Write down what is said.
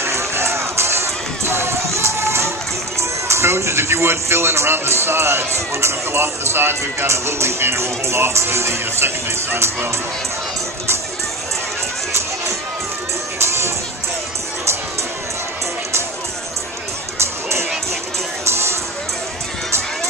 Coaches, if you would, fill in around the sides. We're going to fill off to the sides. We've got a Little League banner we'll hold off to the second base side as well.